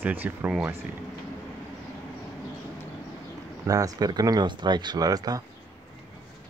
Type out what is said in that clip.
Ce frumos e. Da, sper că nu mi-au strike și la ăsta.